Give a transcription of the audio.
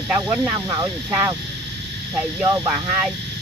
Tao quýnh ông nội làm sao? Thì vô bà hai.